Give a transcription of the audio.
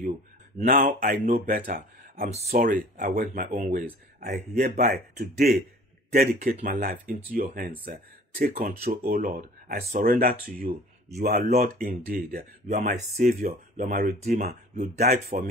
You. Now I know better. I'm sorry I went my own ways. I hereby today dedicate my life into your hands. Take control, O Lord. I surrender to you. You are Lord indeed. You are my Savior. You are my Redeemer. You died for me.